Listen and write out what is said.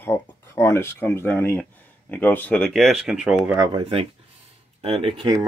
harness comes down here. It goes to the gas control valve, I think. And it came